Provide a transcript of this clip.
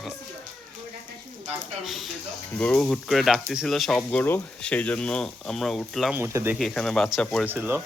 গরু হুট করে ডাকতেছিল সব গরু, সেই জন্য আমরা উঠলাম, উঠে দেখি এখানে বাচ্চা পড়েছিল।